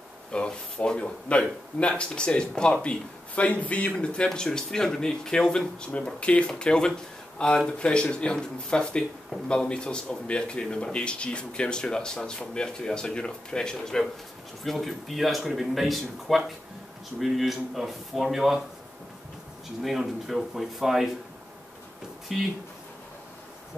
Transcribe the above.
Our formula. Now, next it says, part B, find V when the temperature is 308 Kelvin, so remember K for Kelvin, and the pressure is 850 millimetres of mercury. Remember Hg from chemistry, that stands for mercury, that's a unit of pressure as well. So if we look at B, that's going to be nice and quick. So we're using our formula, which is 912.5 T,